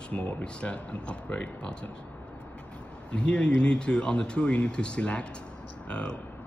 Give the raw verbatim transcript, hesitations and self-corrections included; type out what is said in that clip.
Small reset and upgrade buttons. And here you need to, on the tool, you need to select uh,